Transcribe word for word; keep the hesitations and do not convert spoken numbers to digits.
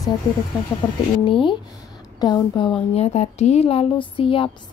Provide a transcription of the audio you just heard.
Saya tiriskan seperti ini daun bawangnya tadi, lalu siap.